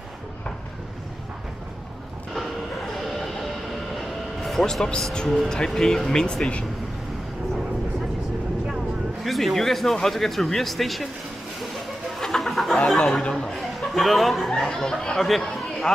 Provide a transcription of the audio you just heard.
Four stops to Taipei main station. Excuse me, you guys know how to get to Ria Station? No, we don't know. You don't know? Okay.